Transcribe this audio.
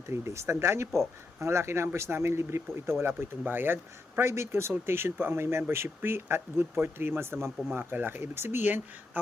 3 days. Tandaan niyo po, ang lucky numbers namin, libre po ito, wala po itong bayad. Private consultation po ang may membership fee at good for 3 months naman po, mga kalaki. Ibig sabihin,